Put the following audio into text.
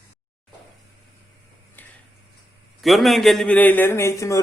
Görme engelli bireylerin eğitim